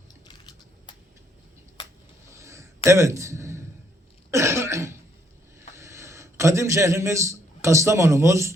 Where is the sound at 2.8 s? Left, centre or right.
Centre.